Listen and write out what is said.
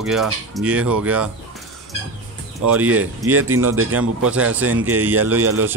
गया, ये हो गया और ये तीनों देखें हम ऊपर से ऐसे इनके येलो येलो से।